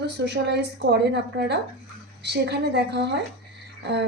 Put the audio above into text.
Socialise করেন আপনারা, সেখানে দেখা হয়।